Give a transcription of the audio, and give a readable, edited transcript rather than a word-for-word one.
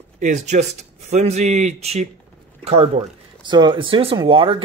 is just flimsy, cheap cardboard. So as soon as some water